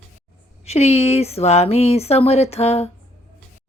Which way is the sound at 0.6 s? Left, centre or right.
Left.